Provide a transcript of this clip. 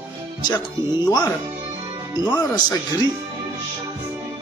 Tsy haiko, noir, noir sa gris.